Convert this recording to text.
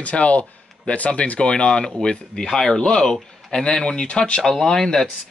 Tell that something's going on with the high or low. And then when you touch a line that's